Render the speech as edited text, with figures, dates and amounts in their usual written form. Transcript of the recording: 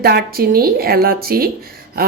দারচিনি, এলাচি,